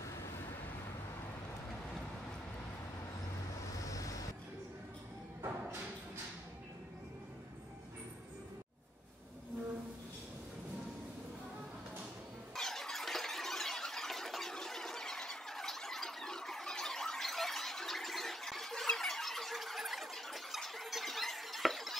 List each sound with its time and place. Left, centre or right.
0.0 s vehicle: left
3.8 s waves: left
12.5 s squeal: centre